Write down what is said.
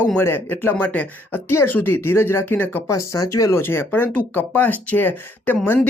મળે એટલા માટે અત્યાર સુધી ધીરજ રાખીને કપાસ સાચવેલો છે, પરંતુ કપાસ છે તે મંદી.